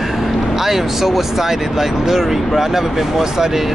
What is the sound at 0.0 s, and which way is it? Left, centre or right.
Speech, centre.